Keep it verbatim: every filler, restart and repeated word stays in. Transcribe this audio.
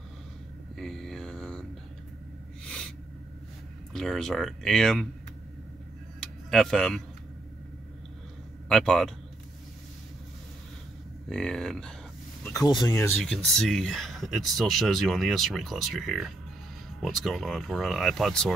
And there's our A M, F M, iPod. And the cool thing is you can see it still shows you on the instrument cluster here what's going on. We're on an iPod source.